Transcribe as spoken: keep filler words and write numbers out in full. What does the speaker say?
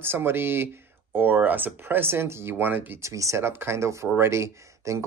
Somebody or as a present, you want it to be set up kind of already, then